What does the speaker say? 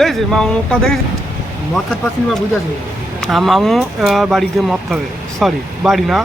দেখেছিস মামু মুখটা দেখেছিস? মদ খাত পাচ্ছি না, বুঝতে পারছি। আর মামু বাড়ি গিয়ে মদ খাবে, সরি বাড়ি না।